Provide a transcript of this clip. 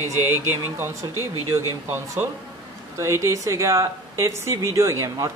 এই যে এই গেমিং কনসোলটি video game console. তো এটি হচ্ছে FC video game.